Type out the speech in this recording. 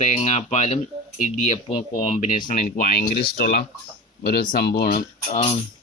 തേങ്ങാപ്പാലും ഇടിയപ്പവും കോമ്പിനേഷനാണ് എനിക്ക് ഭയങ്കര ഇഷ്ടമുള്ള ഒരു സംഭവമാണ്.